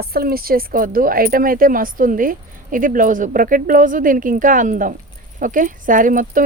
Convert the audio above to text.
అస్సలు మిస్ చేసుకోవద్దు. ఐటమ్ అయితే మస్తుంది. ఇది blouse, brocade blouse, దీనికి ఇంకా అందం. ఓకే, శారీ మొత్తం.